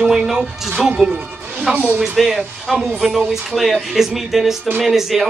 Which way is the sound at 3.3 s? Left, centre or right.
Centre.